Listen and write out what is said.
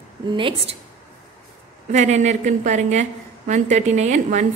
Next வேற என்ன இருக்குன்னு பாருங்க. 139, 1.